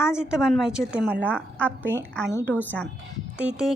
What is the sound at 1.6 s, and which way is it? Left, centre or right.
Speech, centre.